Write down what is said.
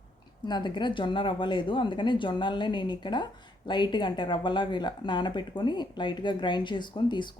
నా దగ్గర జొన్న రవ్వ లేదు, అందుకని జొన్నల్నే నేను ఇక్కడ లైట్గా అంటే రవ్వలాగా ఇలా నానబెట్టుకొని లైట్గా గ్రైండ్ చేసుకొని తీసుకున్నాను.